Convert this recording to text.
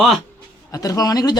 આ તરફાળમાં નીકળી.